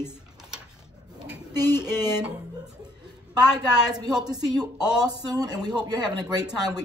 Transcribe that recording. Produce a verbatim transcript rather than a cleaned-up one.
The end. Bye, guys. We hope to see you all soon, and we hope you're having a great time with